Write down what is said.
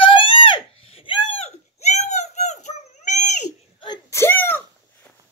You will vote for me until.